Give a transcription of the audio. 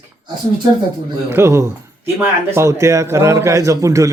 असं विचारतात तुला. हो हो. ती मग अंधश्रद्धा. पावत्या, करार काय जपून ठेवले.